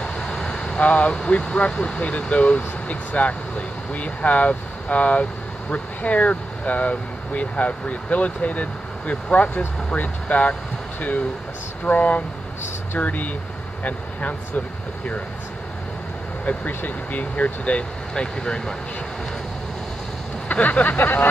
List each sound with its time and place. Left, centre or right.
0.0 s vehicle: centre
1.4 s speech: centre
11.8 s speech: left
16.4 s speech: left; by 18.8 s centre
20.4 s speech: left